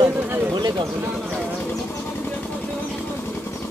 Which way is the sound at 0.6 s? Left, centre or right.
Right.